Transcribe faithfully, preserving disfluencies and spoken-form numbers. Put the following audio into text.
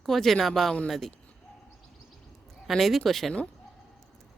ఎక్కువ జనాభా ఉన్నది అనేది క్వశ్చను.